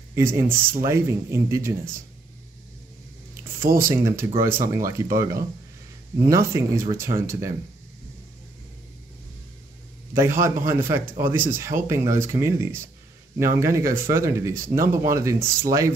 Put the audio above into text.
Is enslaving indigenous, forcing them to grow something like iboga. Nothing is returned to them. They hide behind the fact, oh, this is helping those communities. Now, I'm going to go further into this. Number one, it enslaves